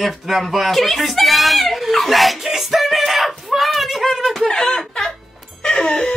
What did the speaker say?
Efternamn var jag Christer! Christian! Nej, Christer menar jag! Fan i helvete!